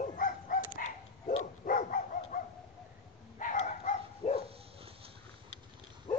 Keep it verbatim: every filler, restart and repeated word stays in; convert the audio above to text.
(no speech)